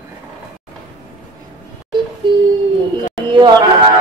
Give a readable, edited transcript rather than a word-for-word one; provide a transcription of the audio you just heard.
Iya.